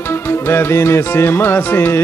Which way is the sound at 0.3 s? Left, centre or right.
Left.